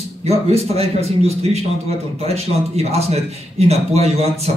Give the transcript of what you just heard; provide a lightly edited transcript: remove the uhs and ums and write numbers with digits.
Ja, Österreich als Industriestandort und Deutschland, ich weiß nicht, in ein paar Jahren.